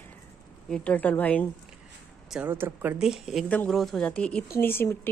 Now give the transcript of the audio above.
ये turtle vine चारों तरफ कर दी, एकदम ग्रोथ हो जाती है। इतनी सी मिट्टी।